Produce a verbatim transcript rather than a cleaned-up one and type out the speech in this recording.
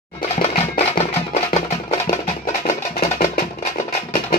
(no speech)